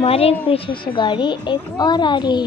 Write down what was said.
हमारे पीछे से गाड़ी एक और आ रही है।